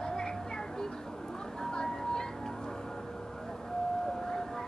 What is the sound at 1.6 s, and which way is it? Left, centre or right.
Music, left.